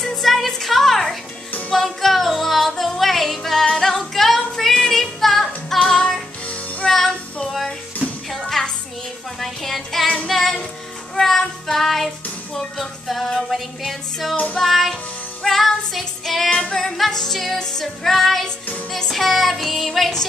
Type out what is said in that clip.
Inside his car. Won't go all the way, but I'll go pretty far. Round 4, he'll ask me for my hand, and then round 5, we'll book the wedding band. So by round 6, Amber, much to surprise, this heavyweight